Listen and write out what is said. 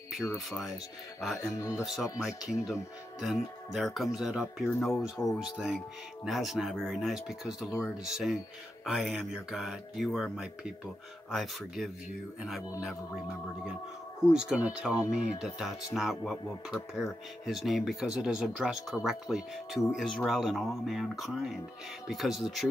Purifies and lifts up my kingdom. Then there comes that up your nose hose thing. And that's not very nice, because the Lord is saying, I am your God. You are my people. I forgive you, and I will never remember it again. Who's going to tell me that that's not what will prepare his name? Because it is addressed correctly to Israel and all mankind. Because the truth